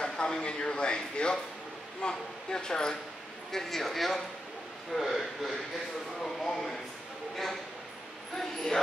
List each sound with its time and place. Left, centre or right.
0.0 s speech: left
3.5 s a man's voice: centre